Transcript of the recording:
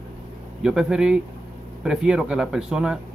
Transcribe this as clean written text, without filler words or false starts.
Yo prefiero que la persona